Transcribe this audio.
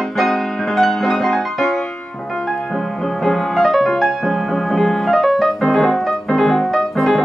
(no speech)